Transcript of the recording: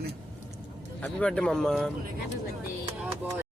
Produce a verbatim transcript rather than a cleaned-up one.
Happy birthday mamma.